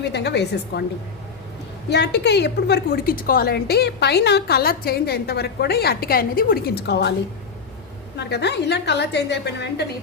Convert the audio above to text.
ఈ విధంగా వేసేసుకోండి. ఈ అరటికాయ ఎప్పటి వరకు ఉడికించుకోవాలంటే పైన కలర్ చేంజ్ అయ్యేంత వరకు కూడా ఈ అరటికాయ అనేది ఉడికించుకోవాలి. కదా, ఇలా కలర్ చేంజ్ అయిపోయిన వెంటనే.